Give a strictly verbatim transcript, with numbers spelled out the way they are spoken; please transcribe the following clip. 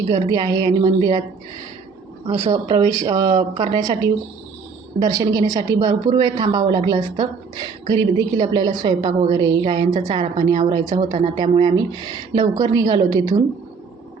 गर्दी आहे आणि मंदिरात असं प्रवेश करण्यासाठी, दर्शन घेण्यासाठी भरपूर वेळ थांबावं लागलं असतं. घरी देखील आपल्याला स्वयंपाक वगैरे, गायांचा चारा पाणी आवरायचा होता ना, त्यामुळे आम्ही लवकर निघालो तिथून.